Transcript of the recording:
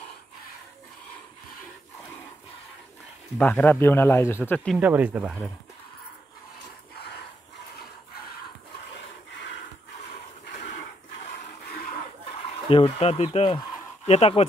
बाख्रा बेउन लागे जस्तो छ, तिनवटा रहेछ त बाख्रा। एउटा दुईटा यताको।